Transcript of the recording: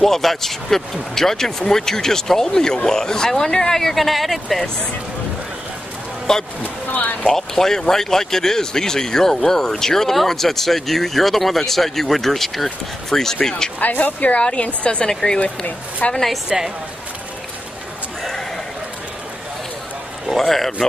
Well, that's judging from what you just told me it was. I wonder how you're going to edit this. I'll play it right like it is. These are your words. You're the ones that said you're the one that said you would restrict free speech. I hope your audience doesn't agree with me. Have a nice day. Well, I have no